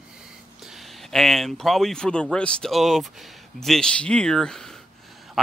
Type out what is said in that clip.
And probably for the rest of this year,